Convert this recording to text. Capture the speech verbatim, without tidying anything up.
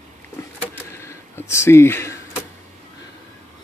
Let's see.